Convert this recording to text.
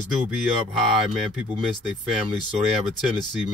Do be up high, man. People miss their families, so they have a tendency,